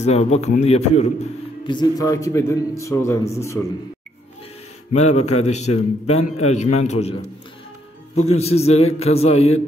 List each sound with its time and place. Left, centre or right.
0.0 s a man's voice: left; by 3.6 s centre
4.9 s a man's voice: left
8.4 s a man's voice: left